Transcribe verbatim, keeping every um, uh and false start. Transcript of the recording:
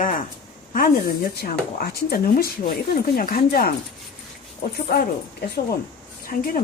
마늘은 넣지 않고, 아 진짜 너무 쉬워. 이거는 그냥 간장, 고춧가루, 깨소금, 참기름.